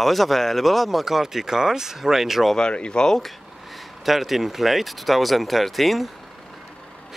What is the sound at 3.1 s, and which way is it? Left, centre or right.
Speech, centre.